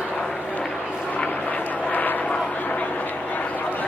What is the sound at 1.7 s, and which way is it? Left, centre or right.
Vehicle, left.